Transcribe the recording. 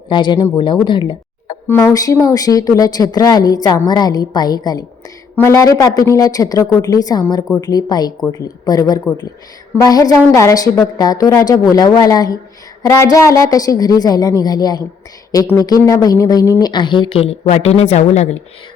राजानं बोलावू धाडलं, मावशी मावशी, तुला छत्र आली, चामर आली, पाईक आली. मला रे पापिनीला छत्र कोठली, चामर कोठली, पाईक कोठली, परवर कोठली. बाहेर जाऊन दाराशी बघता तो राजा बोलावू आला आहे. राजा आला तशी घरी जायला निघाली आहे. एकमेकींना बहिणी बहिणींनी आहेर केले. वाटेने जाऊ लागले.